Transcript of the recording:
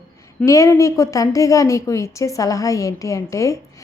నేను నీకు తండ్రిగా నీకు ఇచ్చే సలహా ఏంటి అంటే,